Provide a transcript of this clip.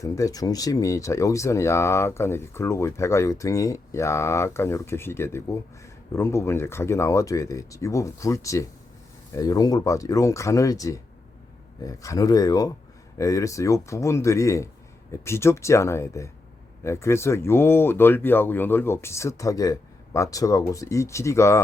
같은데 중심이 자 여기서는 약간 이렇게 글로벌 배가 여기 등이 약간 이렇게 휘게 되고 이런 부분 이제 각이 나와줘야 되겠지. 이 부분 굵지, 이런 걸 봐줘. 이런 가늘지, 가늘어요. 그래서 요 부분들이 비좁지 않아야 돼. 그래서 요 넓이하고 요 넓이하고 비슷하게 맞춰가고서 이 길이가.